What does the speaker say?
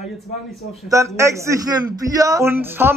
Jetzt mach nicht so auf Dann ex ich hier ein Bier und fahr.